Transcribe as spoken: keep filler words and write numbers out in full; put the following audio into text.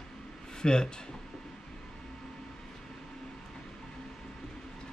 fit.